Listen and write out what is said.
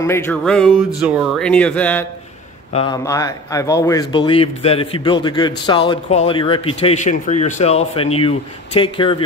Major roads or any of that. I've always believed that if you build a good, solid quality reputation for yourself and you take care of your